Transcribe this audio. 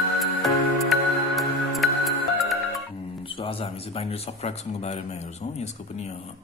सो आज हामी चाहिँ बाइनरी सब्ट्र्याक्सनको बारेमा हेर्छौँ। यसको पनि।